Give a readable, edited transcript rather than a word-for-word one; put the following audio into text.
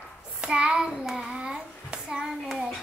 Salade,